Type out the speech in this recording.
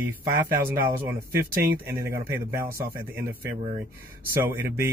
$5,000 on the 15th, and then they're going to pay the balance off at the end of February. So it'll be